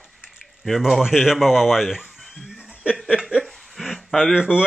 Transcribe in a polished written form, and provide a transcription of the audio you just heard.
Yɛma wawa yɛ. Ade.